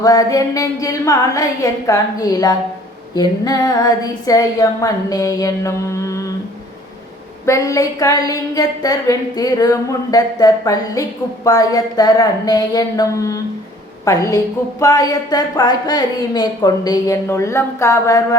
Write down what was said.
வதென் நெஞ்சில் மாலையன் காண்கிறார் என்ன அதிசயம் அன்னே என்னும். வெள்ளை கலிங்கத்தர் வெண் திருமுண்டத்தர் பள்ளி குப்பாயத்தர் அன்னே என்னும். பள்ளி குப்பாயத்தர் பாய்பரி மேற்கொண்டு என் உள்ளம் கவர்.